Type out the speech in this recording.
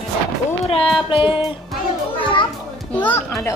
Urap le. Ada.